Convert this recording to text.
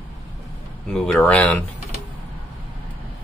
Move it around.